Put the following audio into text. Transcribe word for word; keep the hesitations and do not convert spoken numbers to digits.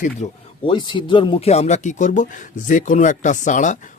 ছিদ্র, ওই ছিদ্রর মুখে আমরা কি করব, যে কোনো একটা চারা।